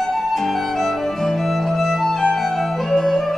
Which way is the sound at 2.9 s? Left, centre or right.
Centre.